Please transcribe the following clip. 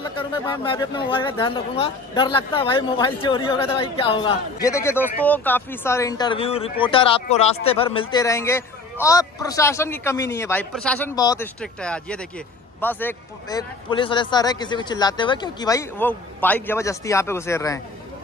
करूंगा, मैं भी अपने मोबाइल का ध्यान रखूंगा। डर लगता है भाई मोबाइल चोरी होगा तो भाई क्या होगा। ये देखिए दोस्तों, काफी सारे इंटरव्यू रिपोर्टर आपको रास्ते भर मिलते रहेंगे और प्रशासन की कमी नहीं है भाई, प्रशासन बहुत स्ट्रिक्ट है आज। ये देखिए बस एक पुलिस वाले सर है किसी को चिल्लाते हुए, क्योंकि भाई वो बाइक जबरदस्ती यहाँ पे घुसेर रहे हैं।